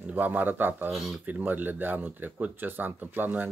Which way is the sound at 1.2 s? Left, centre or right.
Right.